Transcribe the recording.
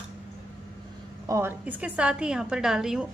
और इसके साथ ही यहाँ पर डाल रही हूँ।